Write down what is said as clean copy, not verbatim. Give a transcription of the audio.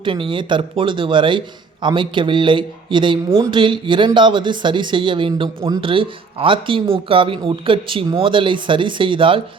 கூட்டணியே தற்பொழுது வரை அமைக்கவில்லை. இதை மூன்றில் இரண்டாவது சரி செய்ய வேண்டும். ஒன்று, அதிமுகவின் உட்கட்சி மோதலை சரி செய்தால்.